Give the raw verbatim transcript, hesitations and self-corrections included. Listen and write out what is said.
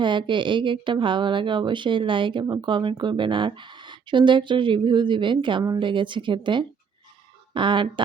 ভাইয়াকে এই কেকটা ভালো লাগে অবশ্যই লাইক এবং কমেন্ট করবেন, আর সুন্দর একটা রিভিউ দিবেন কেমন লেগেছে খেতে। আর।